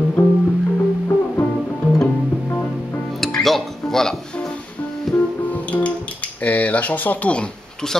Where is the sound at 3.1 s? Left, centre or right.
Centre.